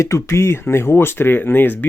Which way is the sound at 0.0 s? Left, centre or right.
Left.